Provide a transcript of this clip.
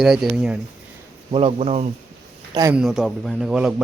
રાતે વિયાણી. વ્લોગ બનાવવાનું ટાઈમ નહોતો આપણી પાસે, વ્લોગ.